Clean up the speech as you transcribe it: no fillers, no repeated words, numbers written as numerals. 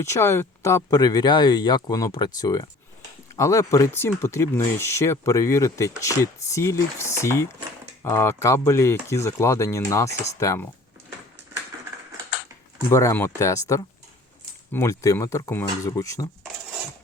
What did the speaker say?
Включаю та перевіряю, як воно працює. Але перед цим потрібно ще перевірити, чи цілі всі кабелі, які закладені на систему. Беремо тестер, мультиметр, кому як зручно.